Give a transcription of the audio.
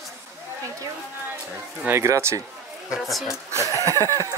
Thank you. Nee, grazie. Grazie.